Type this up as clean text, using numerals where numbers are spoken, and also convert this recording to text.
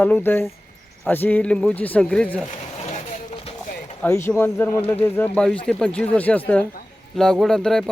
चालू होतं आहे. अशी ही लिंबूची संकरित जात. आयुष्यमान जर म्हटलं ते जर 22 ते 25 वर्ष असतं. लागवड अंतर आहे.